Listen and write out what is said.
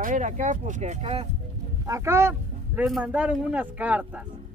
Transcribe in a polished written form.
A ver acá, porque acá les mandaron unas cartas.